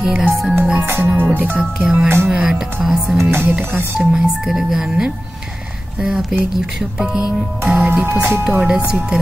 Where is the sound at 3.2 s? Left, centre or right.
Right.